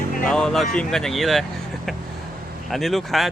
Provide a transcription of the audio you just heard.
เราชิมกันอย่างนี้เลย อันนี้ลูกค้า